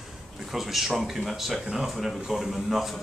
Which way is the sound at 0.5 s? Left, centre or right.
Centre.